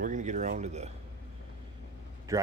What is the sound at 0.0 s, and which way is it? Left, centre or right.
Speech, right.